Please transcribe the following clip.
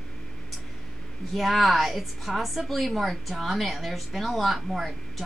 Yeah, it's possibly more dominant. There's been a lot more